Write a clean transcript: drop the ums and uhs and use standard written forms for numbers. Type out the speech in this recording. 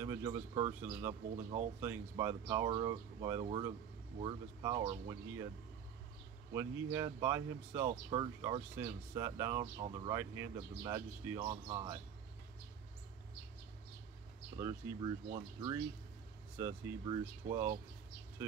Image of his person and upholding all things by the word of his power, when he had by himself purged our sins, sat down on the right hand of the Majesty on high. So there's Hebrews 1:3, says Hebrews 12:2.